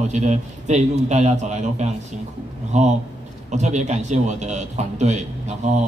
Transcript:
我觉得这一路大家走来都非常辛苦，然后我特别感谢我的团队，然后。